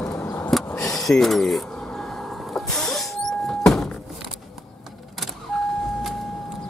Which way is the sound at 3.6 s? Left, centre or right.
Centre.